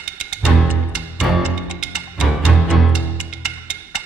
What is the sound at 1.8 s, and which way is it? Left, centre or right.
Music, centre.